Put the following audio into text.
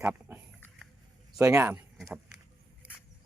ครับ สวยงามนะครับ